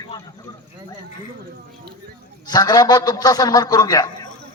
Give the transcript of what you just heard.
संग्रामभाऊ, तुमचा सन्मान करून घ्या.